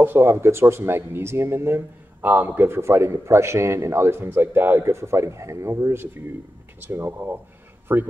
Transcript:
Also have a good source of magnesium in them. Good for fighting depression and other things like that. Good for fighting hangovers if you consume alcohol frequently.